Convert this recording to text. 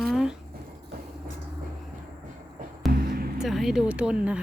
จะให้ดูต้นนะคะ